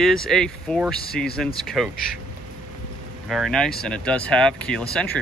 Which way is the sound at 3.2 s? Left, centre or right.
Centre.